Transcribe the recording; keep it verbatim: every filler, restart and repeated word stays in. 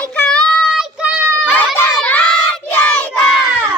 ऐका, ऐका.